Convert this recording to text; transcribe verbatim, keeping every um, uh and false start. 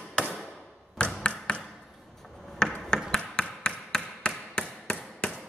(no speech)